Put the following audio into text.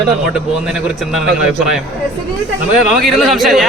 അങ്ങോട്ട് പോകുന്നതിനെ കുറിച്ച് എന്താണ് നിങ്ങളുടെ അഭിപ്രായം? നമുക്ക് ഇരുന്ന് സംസാരിക്കാം.